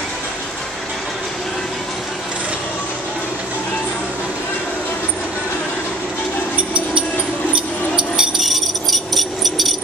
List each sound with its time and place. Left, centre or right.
6.7 s music: right
7.5 s a sound: centre
8.4 s music: centre